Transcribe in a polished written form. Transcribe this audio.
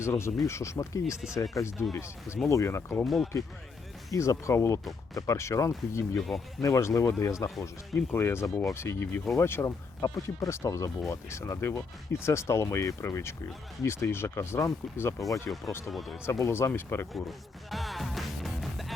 Зрозумів, що шматки їсти — це якась дурість. Змолов я на кавомолки і запхав у лоток. Тепер щоранку їм його, неважливо, де я знаходжусь. Інколи я забувався, їв його вечором, а потім перестав забуватися, на диво. І це стало моєю привичкою: їсти їжака зранку і запивати його просто водою. Це було замість перекуру.